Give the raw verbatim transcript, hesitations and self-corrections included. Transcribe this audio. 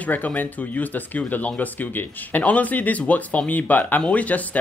Recommend to use the skill with the longer skill gauge. And honestly, this works for me, but I'm always just